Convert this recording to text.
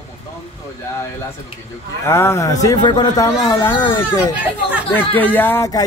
Como tonto, ya él hace lo que yo quiero. Ah, sí, fue cuando estábamos hablando de que ya cayó.